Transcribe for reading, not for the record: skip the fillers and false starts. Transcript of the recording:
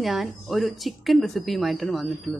ഞാൻ ഒരു ചിക്കൻ റെസിപ്പിയുമായിട്ടാണ് വന്നിട്ടുള്ളത്.